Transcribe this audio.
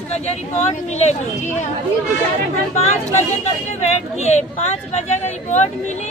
बजे रिपोर्ट मिलेगी। हम 5 बजे तक के वेट किए, 5 बजे का रिपोर्ट मिली।